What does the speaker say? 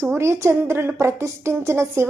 సూర్యచంద్రులు ప్రతిష్ఠించిన శివ.